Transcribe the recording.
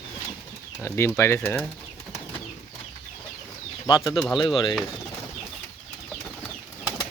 ডিম পাইরেছে না? বাচ্চা তো ভালোই বড় হয়ে গেছে।